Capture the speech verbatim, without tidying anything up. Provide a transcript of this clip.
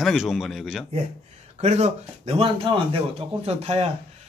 타는 게 좋은 거네요, 그죠? 예. 그래도 너무 안 타면 안 되고 조금 좀 타야.